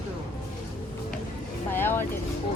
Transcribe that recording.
भया वाटेल.